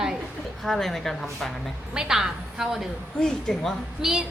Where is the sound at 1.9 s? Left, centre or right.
Centre.